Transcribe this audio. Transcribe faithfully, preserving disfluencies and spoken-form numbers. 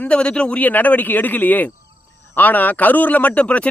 எந்த விதத்திலும் உரிய நடவடிக்கை எடுக்கலையே. ஆனா கரூர்ல மட்டும் பிரச்சனை.